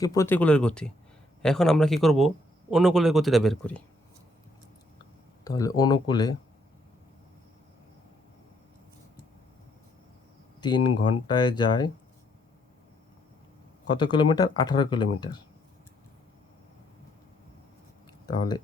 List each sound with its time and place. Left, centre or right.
0.0 s a man's voice: centre
5.5 s speech: centre
10.8 s speech: left
11.3 s speech: centre
13.9 s speech: centre
18.3 s speech: centre